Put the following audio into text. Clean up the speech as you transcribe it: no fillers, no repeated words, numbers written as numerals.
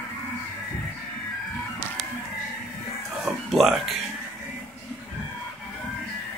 Black.